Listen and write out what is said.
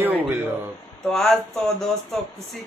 तो आज तो दोस्तों खुशी।